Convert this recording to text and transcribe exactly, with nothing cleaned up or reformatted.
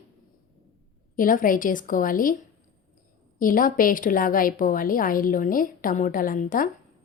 ఇలా ఫ్రై చేసుకోవాలి. ఇలా పేస్ట్ లాగా అయిపోవాలి ఆయిల్లోనే టమోటాలంతా.